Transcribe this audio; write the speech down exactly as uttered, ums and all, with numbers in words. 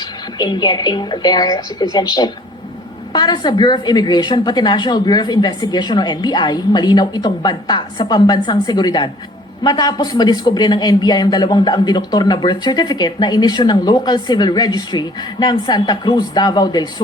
In getting their citizenship. Para sa Bureau of Immigration pati National Bureau of Investigation o N B I, malinaw itong banta sa pambansang seguridad. Matapos madiskubre ng N B I ang dalawang daang dinoktor na birth certificate na inisyu ng Local Civil Registry ng Santa Cruz, Davao del Sur.